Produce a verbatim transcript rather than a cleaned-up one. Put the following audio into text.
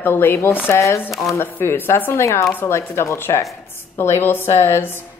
The label says on the food. So that's something I also like to double check. The label says